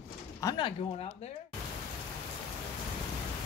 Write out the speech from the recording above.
I'm not going out there.